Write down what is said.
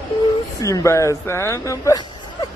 Simba sana.